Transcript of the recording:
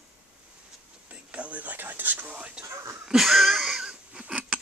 Big belly like I described.